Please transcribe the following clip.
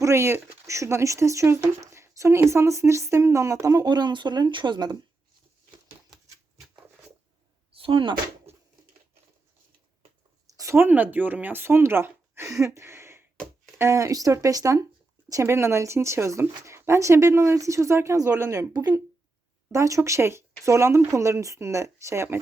Burayı şuradan 3 test çözdüm. Sonra insanda sinir sistemini de anlattı ama oranın sorularını çözmedim. Sonra diyorum ya, sonra 3, 4, 5'ten çemberin analitiğini çözdüm. Ben çemberin analitiğini çözerken zorlanıyorum. Bugün daha çok zorlandığım konuların üstünde şey yapmaya